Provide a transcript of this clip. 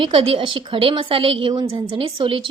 मी कधी अशी खडे मसाले घेऊन झणझणीत सोलेची.